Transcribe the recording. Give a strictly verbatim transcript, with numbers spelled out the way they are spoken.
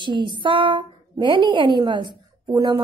She saw many animals. Poonam.